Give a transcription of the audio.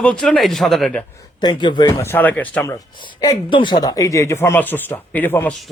বলছিলেন না, এই যে সাদাটা, এটা। Thank you very much. সাদা কেস চামড়ার, একদম সাদা। এই যে ফর্মাল শুজটা, এই যে ফর্মাল।